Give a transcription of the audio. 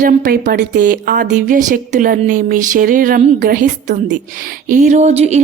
శరీరంపై పడితే ఆ దివ్య శక్తులన్నీ మీ శరీరం గ్రహిస్తుంది. ఈరోజు.